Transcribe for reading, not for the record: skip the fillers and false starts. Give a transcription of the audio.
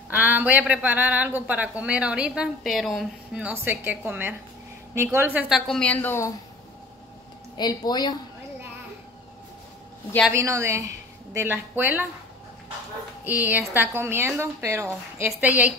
Voy a preparar algo para comer ahorita, pero no sé qué comer. Nicole se está comiendo el pollo. Hola. Ya vino de la escuela y está comiendo, pero este Jake.